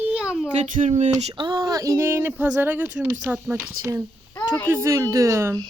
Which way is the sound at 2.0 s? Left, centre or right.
Right.